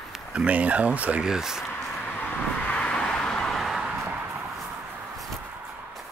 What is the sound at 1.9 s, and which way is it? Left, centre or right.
Vehicle, left.